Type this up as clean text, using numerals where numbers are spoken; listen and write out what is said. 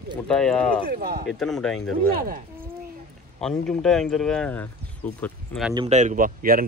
முட்டாயா? எத்தனை மிட்டாய் வாங்கி தருவேன்? 5 மிட்டாய் வாங்கி தருவேன். சூப்பர். உனக்கு 5 மிட்டாய் இருக்குப்பா, கேரண்டி.